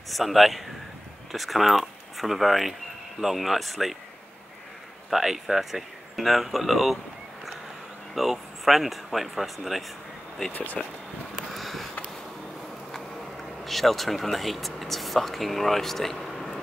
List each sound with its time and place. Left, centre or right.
0.1 s speech: centre
5.1 s speech: centre
8.1 s speech: centre
10.5 s speech: left
11.3 s a sound: centre
13.7 s speech: centre
16.3 s a sound: centre